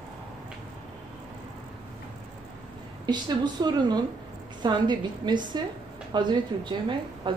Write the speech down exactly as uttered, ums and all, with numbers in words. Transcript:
İşte bu sorunun sende bitmesi Hazreti Cem'e,